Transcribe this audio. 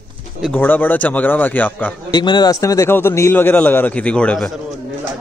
ये घोड़ा बड़ा चमक रहा बाकी आपका। एक मैंने रास्ते में देखा वो तो नील वगैरह लगा रखी थी घोड़े पे।